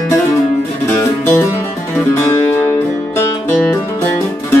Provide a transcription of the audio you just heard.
(no speech)